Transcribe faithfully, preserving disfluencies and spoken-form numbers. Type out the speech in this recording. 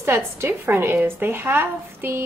That's different is they have the